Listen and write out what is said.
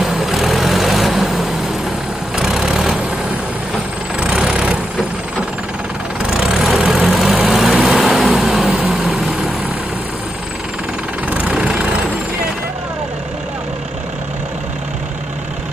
(no speech)